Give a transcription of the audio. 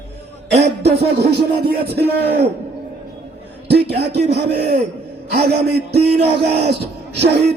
এক দফা ঘোষণা দিয়েছিল, ঠিক একইভাবে আগামী 3 অগাস্ট শহীদ।